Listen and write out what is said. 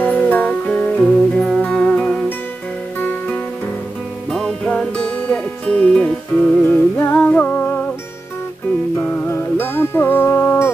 လာခွေကမောင်ဖန်ပြီးတဲ့အချစ်ရဲ့ရှင်များကိုခုမှလွမ်းဖို့။